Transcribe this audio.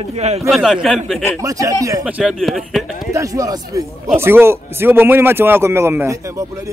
Aza calme. Match ya bien. Match ya bien. Ta joueur aspect. Siko bomoni match yango ya combien combien?